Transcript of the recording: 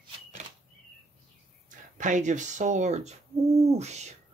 Page of Swords. Whoosh.